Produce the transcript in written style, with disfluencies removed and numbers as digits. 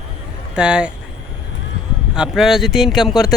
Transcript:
তাই আপনারা যদি ইনকাম করতে